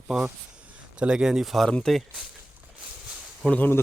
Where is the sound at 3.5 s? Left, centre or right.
Left.